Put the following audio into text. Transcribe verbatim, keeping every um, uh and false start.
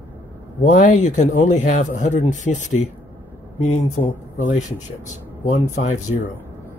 Why you can only have a hundred fifty meaningful relationships. one five zero.